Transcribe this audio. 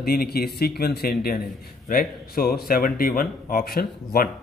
దీనికి సీక్వెన్స్ ఏంటి అనేది, right? So 71 option 1.